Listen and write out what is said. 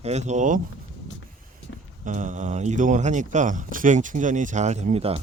계속 이동을 하니까 주행 충전이 잘 됩니다.